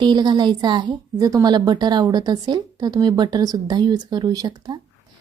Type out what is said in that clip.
तेल घालायचं आहे. जर तुम्हाला बटर आवडत असेल तर तुम्ही बटरसुद्धा यूज करू शकता.